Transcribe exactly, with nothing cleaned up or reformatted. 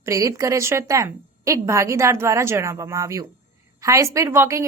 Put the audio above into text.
પ્રેરિત કરે છે તેમ એક ભાગીદાર દ્વારા જણાવવામાં આવ્યું. High speed walking.